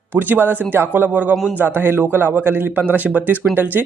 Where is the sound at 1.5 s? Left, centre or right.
Right.